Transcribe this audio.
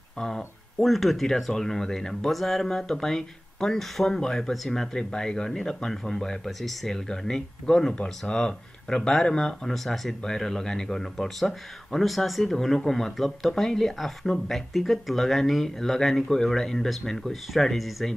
उल्टोतिर चल्नु हुँदैन। बजारमा तपाईँ कन्फर्म भएपछि मात्रै बाई गर्ने र कन्फर्म भएपछि सेल गर्ने गर्नुपर्छ। र 12मा अनुशासित भएर लगानी गर्नुपर्छ। अनुशासित हुनुको मतलब तपाईँले आफ्नो व्यक्तिगत लगानीको एउटा इन्भेस्टमेन्टको स्ट्राटेजी चाहिँ।